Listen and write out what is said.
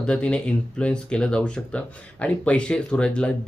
पद्धतीने इन्फ्लुएन्स केलं जाऊ शकतं आणि पैसे सूरजला.